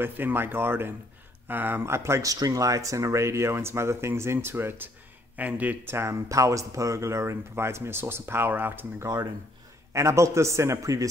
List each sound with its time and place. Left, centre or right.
0.0 s speech: right
2.2 s speech: right
9.0 s speech: right
9.9 s speech: right